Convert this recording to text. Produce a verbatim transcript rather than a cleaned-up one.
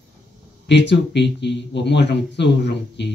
Đi chu bị chỉ, 我莫用做容chỉ.